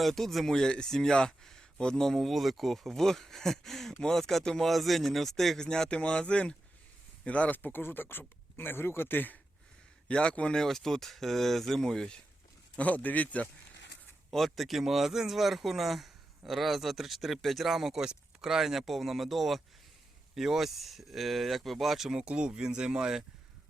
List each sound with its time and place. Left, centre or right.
0.0 s speech: centre; by 9.4 s left
10.1 s speech: centre
12.7 s a man's voice: left
14.3 s speech: centre